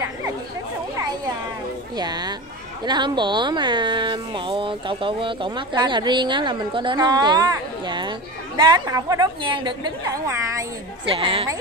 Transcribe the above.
Rảnh là chị cứ xuống đây à. Dạ. Vậy là hôm bữa mà mộ cậu mất ở nhà riêng á là mình có đến không chị? Dạ. Đến mà không có đốt nhang được, đứng ở ngoài. Dạ. Mấy.